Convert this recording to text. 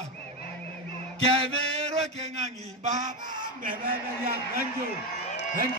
Kethirwe king'ang'i baba mbebeberia. Thank you. Thank you.